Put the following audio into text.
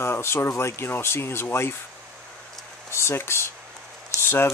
Sort of like, you know, seeing his wife. 6, 7.